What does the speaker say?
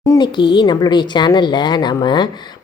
இன்றைக்கி நம்மளுடைய சேனலில் நாம்